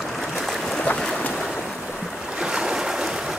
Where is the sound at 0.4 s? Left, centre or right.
Centre.